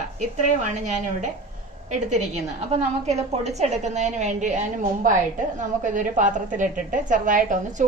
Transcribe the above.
ഇത്രയുമാണ് ഞാനിവിടെ എടുത്തിരിക്കുന്നത്. അപ്പോൾ നമുക്കിത് പൊടിച്ചെടുക്കുന്നതിന് വേണ്ടി അതിന് മുമ്പായിട്ട് നമുക്കിതൊരു പാത്രത്തിലിട്ടിട്ട് ചെറുതായിട്ടൊന്ന്.